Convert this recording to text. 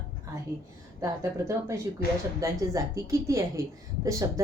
आहे. तर आता प्रथम आपण शिकूया शब्दांच्या जाती किती आहेत. तर शब्द.